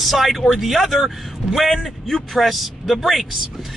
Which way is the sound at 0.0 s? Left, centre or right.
Centre.